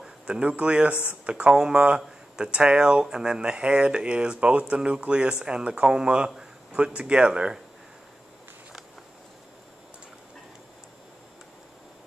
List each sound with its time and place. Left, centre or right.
0.0 s a man's voice: centre